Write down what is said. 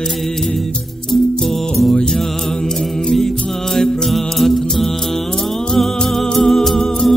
ก็ยังมิคลายปรารถนา